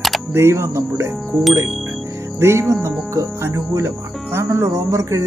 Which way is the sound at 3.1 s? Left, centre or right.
Right.